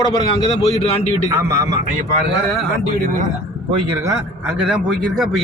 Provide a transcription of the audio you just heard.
பாருங்க, அங்கதான் போய்கிட்டு இருக்கு ஆண்டி வீட்டுக்கு. ஆமா ஆமா, இங்க பாருங்க, ஆண்டி வீட்டுக்கு போய்க்கிருக்கோம், அங்கதான் போய்க்கிருக்கோம். இப்போ.